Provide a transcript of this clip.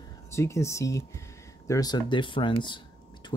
As you can see, there's a difference between.